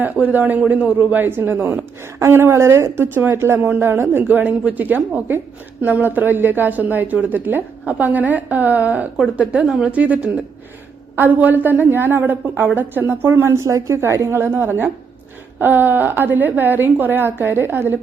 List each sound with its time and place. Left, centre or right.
0.0 s a woman's voice: right